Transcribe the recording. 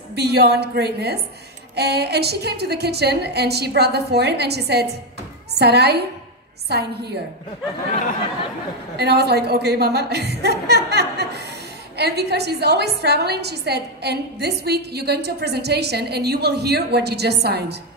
Beyond greatness. And she came to the kitchen and she brought the form and she said, "Saray, sign here." And I was like, "Okay, mama." And because she's always traveling, she said, "And this week you're going to a presentation and you will hear what you just signed."